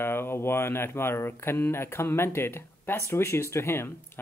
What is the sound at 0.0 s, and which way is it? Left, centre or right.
Speech, left.